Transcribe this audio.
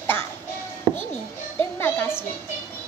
Ini. Terima kasih.